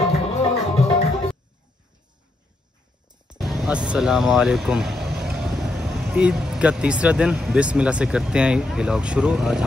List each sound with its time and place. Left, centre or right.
0.1 s music: centre
3.3 s speech: centre